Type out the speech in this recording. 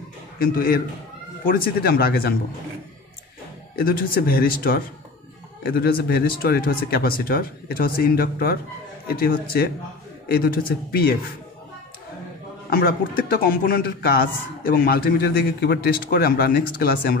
কিন্তু এর পরিচিতিটা আমরা আগে জানব। এ দুটি হচ্ছে ভ্যারিস্টর, এ দুটি হচ্ছে ভ্যারিস্টর, এটা হচ্ছে ক্যাপাসিটর, এটা হচ্ছে ইন্ডাক্টর, এটি হচ্ছে, এই দুটি হচ্ছে পিএফ। আমরা প্রত্যেকটা কম্পোনেন্টের কাজ এবং মাল্টিমিটার দিকে কীভাবে টেস্ট করে আমরা নেক্সট ক্লাসে আমরা।